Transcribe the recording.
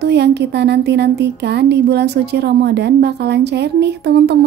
Yang kita nanti-nantikan di bulan suci Ramadan bakalan cair nih teman-teman.